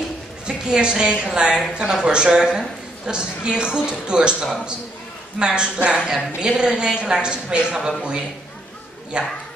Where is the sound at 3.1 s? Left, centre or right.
Right.